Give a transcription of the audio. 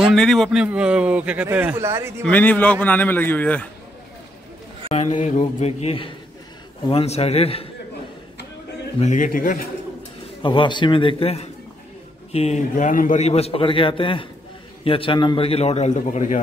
ढूंढ नहीं रही वो अपनी, वो क्या कहते हैं, मिनी व्लॉग बनाने में लगी हुई है। फाइनली रोप वे की वन साइडेड मिल गई टिकट। अब वापसी में देखते हैं कि 11 नंबर की बस पकड़ के आते हैं या 4 नंबर की लॉर्ड अल्टो पकड़ के आते हैं।